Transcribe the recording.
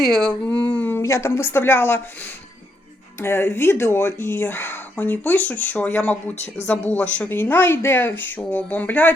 Я там виставляла відео, і мені пишуть, що я, мабуть, забула, що війна йде, що бомблять.